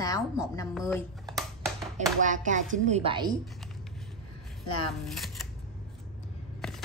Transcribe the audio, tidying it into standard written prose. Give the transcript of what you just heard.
150. Em qua K97 là.